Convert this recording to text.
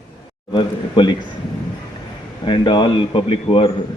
Colleagues and all public who are.